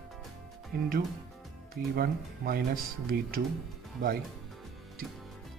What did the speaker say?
Into V1 minus V2 by T.